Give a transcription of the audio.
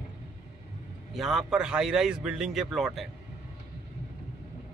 यहाँ पर high rise building के प्लॉट हैं।